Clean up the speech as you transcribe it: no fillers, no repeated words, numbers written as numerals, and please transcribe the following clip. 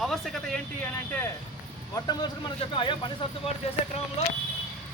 ఆవశ్యకత ఏంటి అని అంటే మొట్టమొదటిగా మనం చెప్పాం, అయ్యా పని సర్దుబాటు చేసే క్రమంలో.